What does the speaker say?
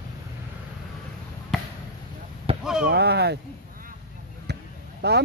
Quá hay. 8.